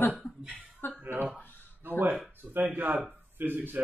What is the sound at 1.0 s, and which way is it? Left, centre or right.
Speech, right.